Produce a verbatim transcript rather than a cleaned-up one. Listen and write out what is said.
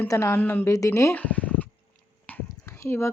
ಅಂತ ನಾನು ನಂಬಿದ್ದೀನಿ. ಇವಾಗ.